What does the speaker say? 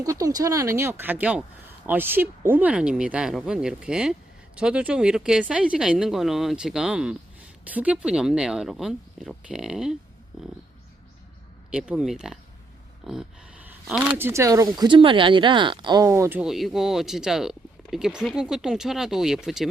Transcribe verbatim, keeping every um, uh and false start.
끝동 철화는요, 가격 어, 십오만 원입니다, 여러분. 이렇게 저도 좀 이렇게 사이즈가 있는 거는 지금 두 개뿐이 없네요, 여러분. 이렇게 어, 예쁩니다. 어. 아, 진짜 여러분 거짓말이 아니라 어, 저거 이거 진짜 이렇게 붉은 끝동 철화도 예쁘지만.